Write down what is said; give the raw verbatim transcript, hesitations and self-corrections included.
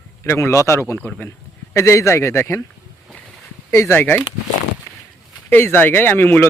এরকম লতা রোপণ করবেন। এই যে এই জায়গায় দেখেন, এই জায়গায় এই জায়গায় আমি মূলত।